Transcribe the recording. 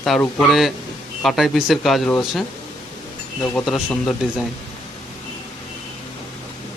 তার উপরে কাটাই পিসের কাজ রয়েছে। দেখো কতটা সুন্দর ডিজাইন।